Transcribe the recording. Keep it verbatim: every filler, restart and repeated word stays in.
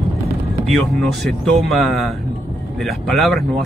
Dios no se toma de las palabras, no